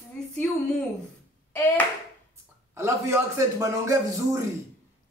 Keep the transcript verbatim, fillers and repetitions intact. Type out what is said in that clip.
It's you move. Eh. Alafu hiyo accent bana, ongea vizuri.